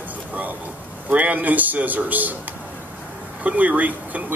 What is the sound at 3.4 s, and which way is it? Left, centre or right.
Speech, right.